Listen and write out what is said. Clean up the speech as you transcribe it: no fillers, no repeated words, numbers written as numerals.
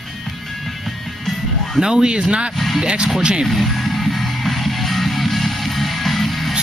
No, he is not the X-Core champion.